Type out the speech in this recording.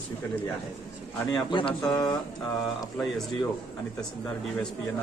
स्वीकारलेली आहे आणि आपण आता आपला SDO आणि तहसीलदार DYSP यांना.